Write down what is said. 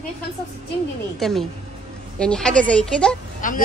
65 جنيه. تمام. يعني حاجة زي كده. عامله.